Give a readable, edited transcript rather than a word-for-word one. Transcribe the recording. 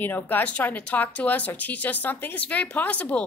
If God's trying to talk to us or teach us something, it's very possible.